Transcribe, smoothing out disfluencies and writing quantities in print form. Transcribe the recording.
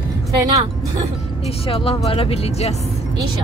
Fena. İnşallah varabileceğiz. İnşallah.